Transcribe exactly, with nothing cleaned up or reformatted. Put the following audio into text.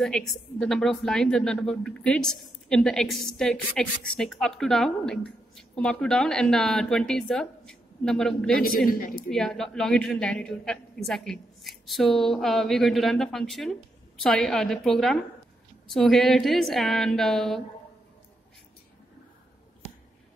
The x, the number of lines, the number of grids in the x, x like up to down, like from up to down, and uh, twenty is the number of grids in latitude. Yeah, longitude and latitude, uh, exactly. So uh, we're going to run the function, sorry, uh, the program. So here it is, and uh,